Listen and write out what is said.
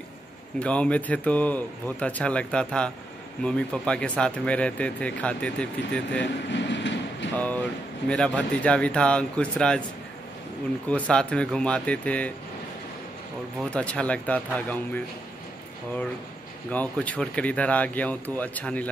गांव में थे तो बहुत अच्छा लगता था, मम्मी पापा के साथ में रहते थे, खाते थे पीते थे। और मेरा भतीजा भी था अंकुश राज, उनको साथ में घुमाते थे और बहुत अच्छा लगता था गांव में। और गांव को छोड़कर इधर आ गया हूँ तो अच्छा नहीं।